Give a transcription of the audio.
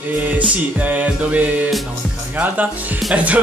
Sì, dove... No, cagata. È dove